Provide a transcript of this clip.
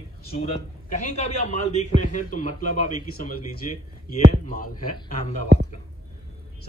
सूरत, कहीं का भी आप माल देख रहे हैं तो मतलब आप एक ही समझ लीजिए, ये माल है अहमदाबाद का।